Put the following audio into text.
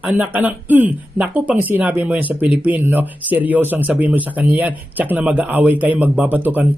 Anak ka ng naku, pang sinabi mo yan sa Pilipino, no? Seryosong sabihin mo sa kanya yan, tsak na mag-aaway kayo, magbabatukan.